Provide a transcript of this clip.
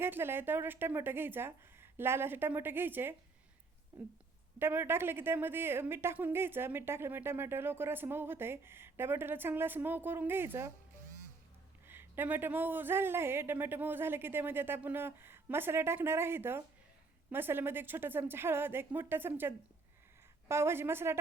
घेतलेला आहे तेवढंच टोमॅटो घ्यायचा. लाल असे टोमॅटो घ्यायचे. टोमॅटो टाकले की त्यामध्ये मीठ टाकून घ्यायचं. मीठ टाकलं म्हणजे टोमॅटो लवकर असं मऊ होतं आहे. टोमॅटोला चांगलं असं मऊ करून घ्यायचं. टोमॅटो मऊ झालेला आहे. टोमॅटो मऊ झालं की त्यामध्ये आता आपण मसाले टाकणार आहे. मसाल्यामध्ये एक छोटा चमचा हळद, एक मोठा चमचा पावभाजी मसाला.